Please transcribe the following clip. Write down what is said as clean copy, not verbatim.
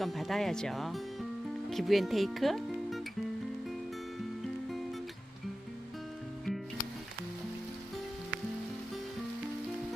건 받아야죠. Give and take.